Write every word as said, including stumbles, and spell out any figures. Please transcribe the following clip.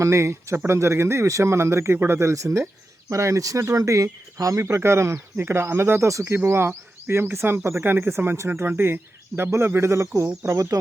అని చెప్పడం జరిగింది. ఈ విషయం మనందరికీ కూడా తెలిసిందే. మరి ఆయన ఇచ్చినటువంటి హామీ ప్రకారం ఇక్కడ అన్నదాత సుఖీభవ పిఎం కిసాన్ పథకానికి సంబంధించినటువంటి డబ్బుల విడుదలకు ప్రభుత్వం.